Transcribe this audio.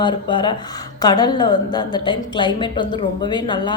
இருப்பார். கடலில் வந்து அந்த டைம் கிளைமேட் வந்து ரொம்பவே நல்லா.